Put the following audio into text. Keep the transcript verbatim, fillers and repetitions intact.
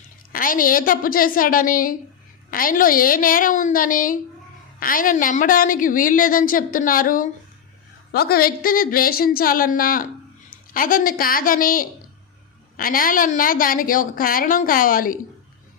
ఆయన ఏ తప్పు చేశాడని, ఆయనలో ఏ నేరం ఉందని ఆయన నమ్మడానికి వీల్లేదని చెప్తున్నారు? ఒక వ్యక్తిని ద్వేషించాలన్నా, అతన్ని కాదని అనాలన్నా దానికి ఒక కారణం కావాలి.